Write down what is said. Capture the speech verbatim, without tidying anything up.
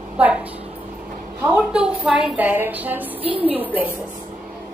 But how to find directions in new places?